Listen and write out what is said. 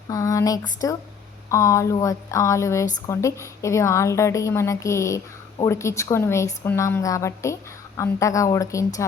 Next ఆలు వేసుకోండి. ఇవి ఆల్రెడీ మనకి ఉడికించుకొని వేసుకున్నాం కాబట్టి అంతగా.